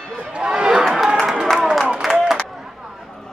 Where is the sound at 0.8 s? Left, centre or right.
Centre.